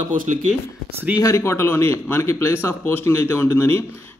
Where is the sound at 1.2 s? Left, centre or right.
Left.